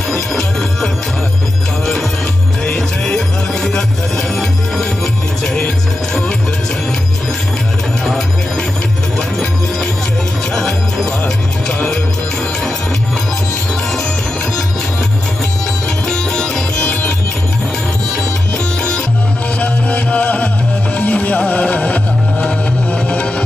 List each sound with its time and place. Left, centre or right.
0.1 s music: centre
2.6 s music: centre
16.1 s music: centre
19.6 s music: left